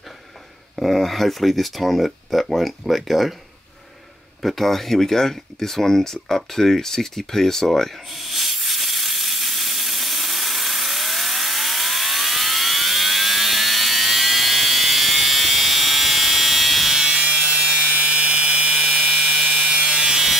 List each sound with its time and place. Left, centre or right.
0.7 s speech: centre
4.4 s speech: centre
8.1 s steam: centre
17.1 s wood: right
17.9 s a sound: right
19.4 s wood: right; by 20.3 s centre